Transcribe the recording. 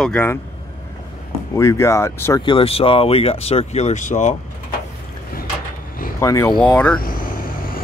Gun. We've got circular saw. We got circular saw. Plenty of water.